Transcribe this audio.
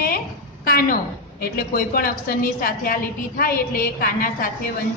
કાનો. એટલે કોઈ પણ અક્ષરની સાથે આ લીટી થાય એટલે એ કાના સાથે.